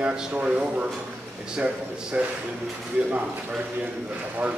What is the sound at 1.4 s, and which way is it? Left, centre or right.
A man's voice, centre.